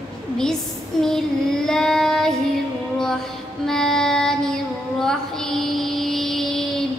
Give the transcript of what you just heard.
بسم الله الرحمن الرحيم.